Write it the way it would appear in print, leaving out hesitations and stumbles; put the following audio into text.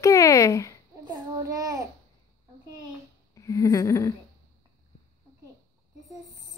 Hold it. Okay. Okay. This is.